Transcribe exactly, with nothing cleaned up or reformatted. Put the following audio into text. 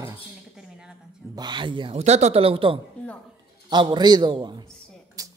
Tiene que terminar la canción. Vaya. ¿Usted, Toto, le gustó? No. Aburrido, va. Sí.